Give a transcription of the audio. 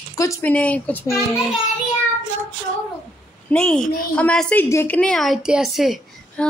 कुछ भी नहीं, कुछ भी नहीं। नहीं, हम ऐसे ही देखने आए थे ऐसे। हाँ।